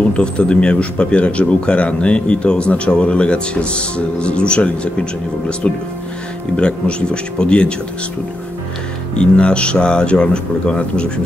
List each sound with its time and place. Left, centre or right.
0.1 s speech: centre
6.5 s speech: centre
9.1 s speech: centre